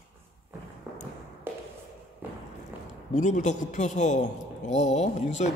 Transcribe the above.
무릎을 더 굽혀서 인사이드.